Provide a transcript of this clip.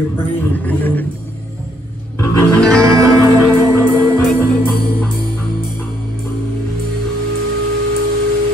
Praying, man.